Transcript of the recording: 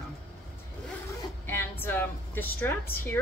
And the straps here.